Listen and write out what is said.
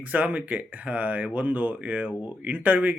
ಎಕ್ಸಾಮಿಗೆ ಒಂದು ಇಂಟರ್ವ್ಯೂಗೆ.